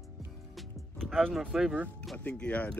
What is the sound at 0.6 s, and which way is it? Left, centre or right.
Music, centre.